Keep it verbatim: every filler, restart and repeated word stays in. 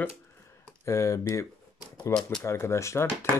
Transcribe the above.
E, bir kulaklık arkadaşlar.